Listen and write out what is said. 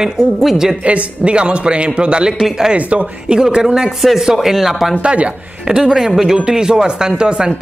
Un widget es, digamos, por ejemplo, darle clic a esto y colocar un acceso en la pantalla. Entonces, por ejemplo, yo utilizo bastante